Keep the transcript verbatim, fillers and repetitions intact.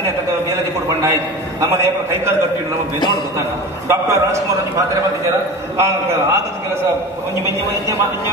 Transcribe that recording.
ಬೇಲದಿ ಕೊಡು ಬಂಡ ಆಯ್ತು. ನಮ್ಮ ಏಪಲ ಕೈಕಾಲು ಕಟ್ಟಿ ನಮ್ಮ ಬೆನ್ನೋಡು ಗೊತ್ತಾನ. ಡಾಕ್ಟರ್ ರಾಜ್ಕುಮಾರ್ ಒಂಜಿ ಪಾತ್ರೆ ಬಂದಿದ್ದಾರ. ಆಗದ ಕೆಲಸ ಒಂಜಿ ಒಂಜಿ ಒಂಜಿ.